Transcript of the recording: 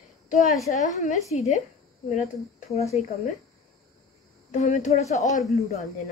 तो ऐसा हमें सीधे, मेरा तो थोड़ा सा ही कम है, तो हमें थोड़ा सा और ग्लू डाल देना।